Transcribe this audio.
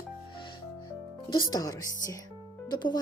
До старості. До побачення.